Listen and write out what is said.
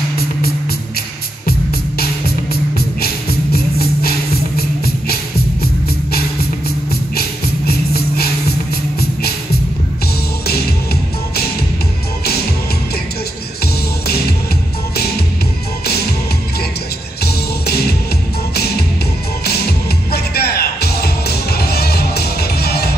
Can't touch this. You can't touch this. Break it down.